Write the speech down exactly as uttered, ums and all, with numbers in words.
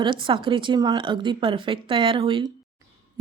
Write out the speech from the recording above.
तरच साखरेची माळ अगदी परफेक्ट तयार होईल.